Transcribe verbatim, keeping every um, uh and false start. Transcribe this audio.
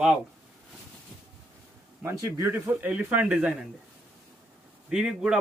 Wow, మంచి beautiful elephant design అండి. దీనికి కూడా.